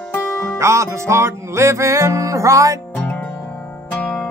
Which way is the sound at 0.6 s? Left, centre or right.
Right.